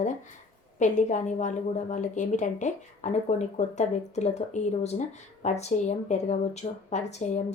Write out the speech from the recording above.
కదా. పెళ్ళి కాని వాళ్ళు కూడా వాళ్ళకి ఏమిటంటే అనుకోని కొత్త వ్యక్తులతో ఈ రోజున పరిచయం పెరగవచ్చు, పరిచయం.